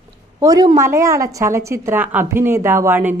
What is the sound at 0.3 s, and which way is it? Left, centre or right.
A woman's voice, centre.